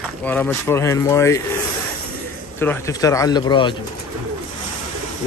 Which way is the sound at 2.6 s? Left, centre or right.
Centre.